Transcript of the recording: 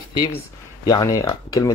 Thieves يعني كلمة.